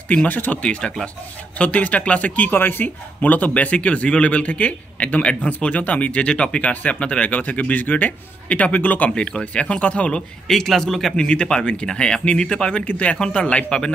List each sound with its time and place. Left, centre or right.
0.3 s speech: left
0.6 s speech: left
1.6 s a man's voice: left
2.5 s speech: left
3.2 s a man's voice: left
9.1 s speech: left
10.5 s a man's voice: centre
11.1 s speech: left
12.9 s a man's voice: left
13.7 s speech: centre